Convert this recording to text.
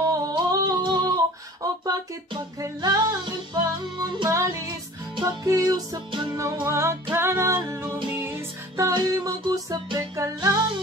O bakit pa kailangan pang umalis? Pakiusap na huwag ka na lumis. Tayo'y mag-usap, teka lang.